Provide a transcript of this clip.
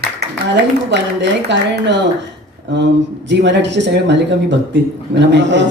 मलाही खूप आनंद आहे, कारण झी मराठीच्या सगळ्या मालिका मी बघते, मला माहिती आहे.